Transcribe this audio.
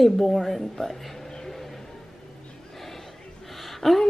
Boring, but I don't